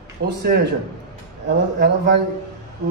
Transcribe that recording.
Ou seja, ela vai.